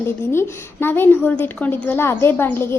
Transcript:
ನಾವೇನು ಹುರಿದಿಟ್ಕೊಂಡಿದ್ವಲ್ಲ ಅದೇ ಬಾಣಲಿಗೆ.